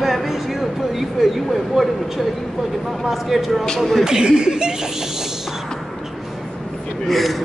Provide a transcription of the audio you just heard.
Man, bitch, you went more than the truck. You fucking knocked my Skechers off.